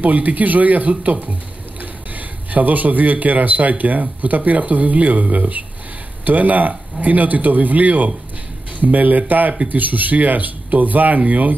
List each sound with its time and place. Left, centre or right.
0.0 s speech: right